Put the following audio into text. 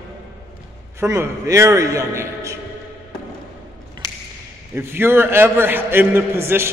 From a very young age. If you're ever in the position